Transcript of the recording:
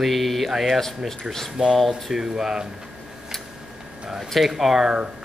I asked Mr. Small to take our